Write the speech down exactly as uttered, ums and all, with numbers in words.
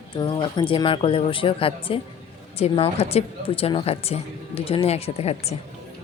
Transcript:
তো এখন জেমার কোলে বসেও খাচ্ছে, জেমাও খাচ্ছে, পুচানও খাচ্ছে, দুজনে একসাথে খাচ্ছে।